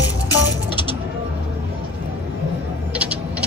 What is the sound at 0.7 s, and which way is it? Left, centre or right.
Music, centre.